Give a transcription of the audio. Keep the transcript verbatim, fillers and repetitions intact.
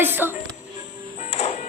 있어.